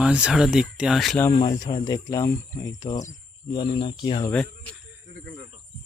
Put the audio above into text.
মাছ ধরা দেখতে আসলাম, মাছ ধরা দেখলাম, এই তো জানি না কি হবে।